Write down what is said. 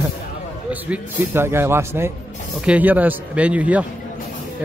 I speak to that guy last night. Okay, here is the menu here.